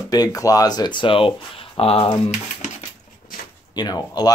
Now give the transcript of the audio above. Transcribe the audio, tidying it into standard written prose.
Big closet. So, you know, a lot.